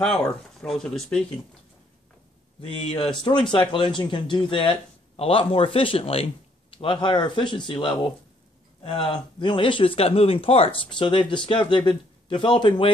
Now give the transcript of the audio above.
Power, relatively speaking. The Stirling cycle engine can do that a lot more efficiently, a lot higher efficiency level. The only issue, it's got moving parts. So they've been developing ways.